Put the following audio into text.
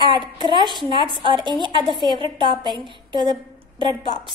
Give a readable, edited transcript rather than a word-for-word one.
Add crushed nuts or any other favorite topping to the bread pops.